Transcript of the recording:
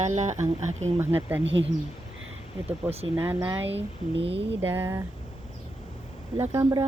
Ang aking mga tanim. Ito po si Nanay Nida Lacambra.